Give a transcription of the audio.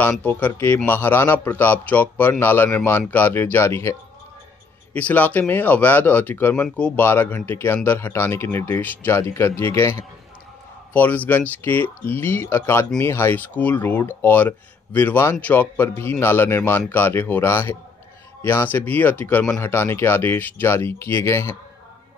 चांदपोखर के महाराणा प्रताप चौक पर नाला निर्माण कार्य जारी है। इस इलाके में अवैध अतिक्रमण को 12 घंटे के अंदर हटाने के निर्देश जारी कर दिए गए हैं। फॉरबिसगंज के ली अकादमी high school road और विरवान चौक पर भी नाला निर्माण कार्य हो रहा है। यहां से भी अतिक्रमण हटाने के आदेश जारी किए गए हैं।